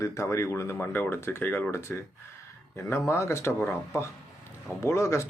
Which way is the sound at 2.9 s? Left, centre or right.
Left.